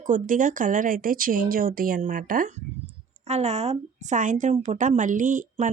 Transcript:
కొద్దిగా కలర్ అయితే చేంజ్ అవుతాయి అన్నమాట. అలా సాయంత్రం పూట మళ్ళీ.